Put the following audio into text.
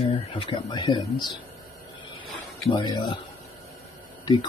I've got my hens, my decoy.